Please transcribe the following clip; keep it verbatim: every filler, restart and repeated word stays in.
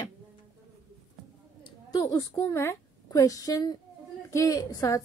तो उसको मैं क्वेश्चन के साथ।